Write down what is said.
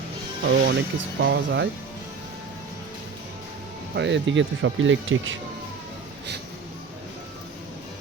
আরও অনেক কিছু পাওয়া যায়। আর এদিকে তো সব ইলেকট্রিক।